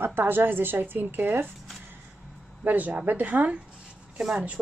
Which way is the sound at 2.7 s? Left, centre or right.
Right.